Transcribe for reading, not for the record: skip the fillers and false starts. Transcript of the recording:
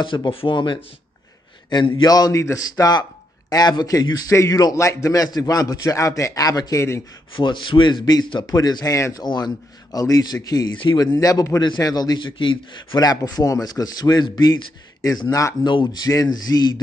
Usher performance. And y'all need to stop advocating. You say you don't like domestic violence, but you're out there advocating for Swizz Beatz to put his hands on Alicia Keys. He would never put his hands on Alicia Keys for that performance because Swizz Beatz is not no Gen Z.